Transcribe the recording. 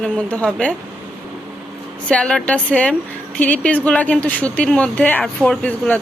মধ্যে হবে। স্যালোয়ারটা সেম। থ্রি পিসগুলো কিন্তু সুতির মধ্যে আর ফোর পিসগুলো।